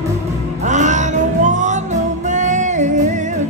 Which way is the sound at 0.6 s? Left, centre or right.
Right.